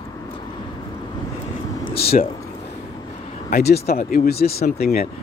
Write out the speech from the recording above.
So, I just thought it was just something that